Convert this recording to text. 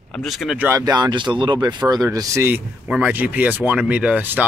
I'm just gonna drive down just a little bit further to see where my GPS wanted me to stop.